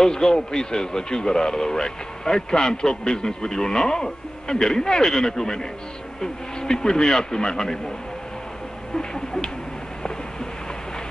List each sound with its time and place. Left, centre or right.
0.0 s speech: left
8.9 s speech: centre